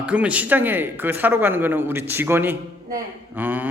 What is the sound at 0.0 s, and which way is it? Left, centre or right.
A man's voice, centre.